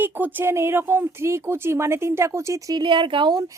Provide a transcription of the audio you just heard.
খুঁজছেন এইরকম 3 কুচি, মানে 3টা কুচি 3 লেয়ার গাউন।